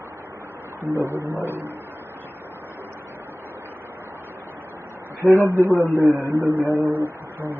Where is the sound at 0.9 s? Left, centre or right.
Right.